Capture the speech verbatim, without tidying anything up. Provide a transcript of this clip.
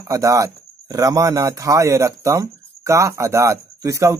अदात? रमानाथाय रक्तम का अदात। तो इसका।